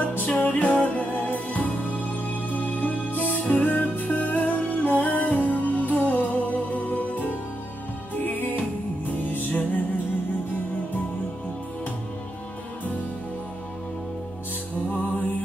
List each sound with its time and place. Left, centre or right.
0.3 s music: left